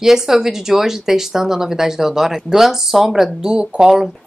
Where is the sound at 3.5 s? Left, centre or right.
Right.